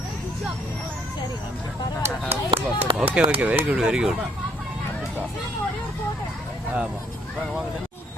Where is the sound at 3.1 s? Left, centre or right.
Centre.